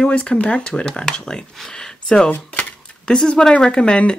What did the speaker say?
You always come back to it eventually. So this is what I recommend.